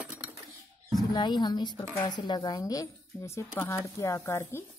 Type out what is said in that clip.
सिलाई हम इस प्रकार से लगाएंगे जैसे पहाड़ के आकार की।